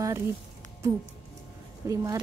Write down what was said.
5.000.